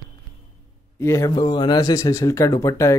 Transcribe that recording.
ये है बनारसी सिल्क का दुपट्टा।